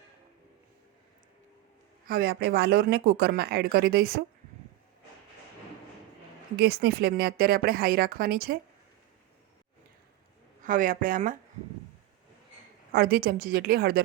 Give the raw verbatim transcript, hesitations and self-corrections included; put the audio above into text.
હવે આપણે વાલોરને કુકરમાં એડ કરી દઈશું. ગેસની ફ્લેમને અત્યારે આપણે હાઈ રાખવાની છે. હવે આપણે આમાં અડધી ચમચી જેટલી હળદર.